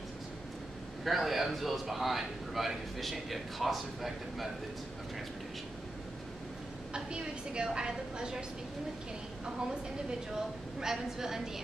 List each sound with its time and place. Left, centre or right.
1.0 s a man's voice: centre
6.9 s a woman's voice: right
10.8 s a woman's voice: centre